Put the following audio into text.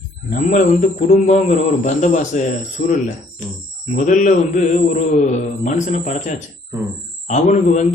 நம்மளை வந்து குடும்பங்கிற ஒரு பந்தபாச சூழல்ல முதல்ல வந்து ஒரு மனுஷனை படைச்சாச்சு. அவனுக்கு வந்து.